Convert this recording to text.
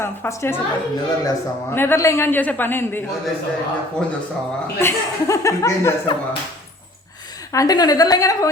First చేసే పని? నిద్రలేస్తామా? నిద్రలేంగానే చేసే పని ఏంది? నిద్రలేస్తే ఫోన్ చేస్తామా? ఇంకేం చేస్తామా? అంటే నువ్వు నిద్రలేగానే ఫోన్.